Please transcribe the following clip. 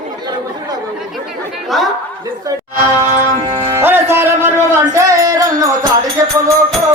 అరే సార మరువ అంటే నన్ను తాడి చెప్పబోకు.